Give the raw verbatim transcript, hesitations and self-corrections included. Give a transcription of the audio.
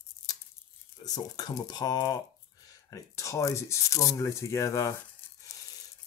sort of come apart, and it ties it strongly together.